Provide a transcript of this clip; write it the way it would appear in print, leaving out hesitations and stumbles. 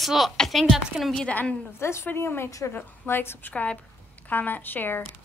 So I think that's going to be the end of this video. Make sure to like, subscribe, comment, share.